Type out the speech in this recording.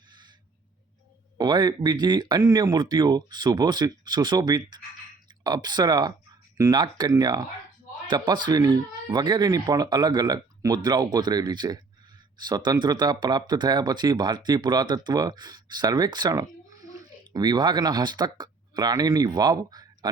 વય બીજી અન્ય મૂર્તિઓ સુશોભિત અપ્સરા, નાગકન્યા, તપસ્વીની વગેરેની પણ અલગ અલગ મુદ્રાઓ કોતરેલી છે. સ્વતંત્રતા પ્રાપ્ત થયા પછી ભારતીય પુરાતત્વ સર્વેક્ષણ વિભાગના હસ્તક રાણીની વાવ.